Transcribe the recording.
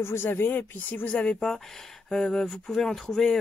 Vous avez, et puis si vous n'avez pas, vous pouvez en trouver.